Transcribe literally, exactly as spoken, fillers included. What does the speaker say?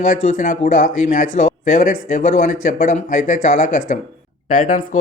చూసినా కూడా ఈ మ్యాచ్లో ఫేవరెట్స్ ఎవరు అని చెప్పడం అయితే చాలా కష్టం. టైటాన్స్.